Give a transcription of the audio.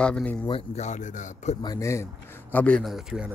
I haven't even went and got it put in my name. That'll be another 300.